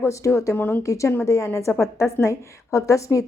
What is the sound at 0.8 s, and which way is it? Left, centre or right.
A woman's voice, left.